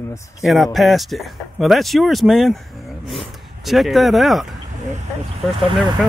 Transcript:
And I passed it. Well, that's yours, man. Right, check that out. Yeah, that's the first I've never found.